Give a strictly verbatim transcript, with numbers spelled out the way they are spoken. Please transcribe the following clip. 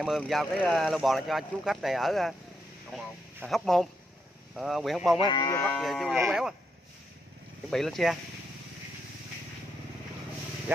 Mười mình giao cái lô bò này cho chú khách này ở Hóc Môn, à, huyện Hóc Môn á, vô bắt về chú Vũ Béo á, chuẩn bị lên xe.